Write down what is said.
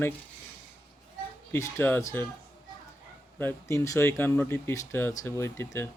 অনেক পৃষ্ঠা আছে, প্রায় 351টি পৃষ্ঠা আছে বইটিতে।